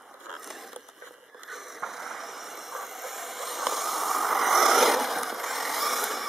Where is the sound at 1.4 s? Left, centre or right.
Centre.